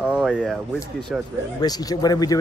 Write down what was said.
Oh yeah, whiskey shots, man. Whiskey shots. When did we do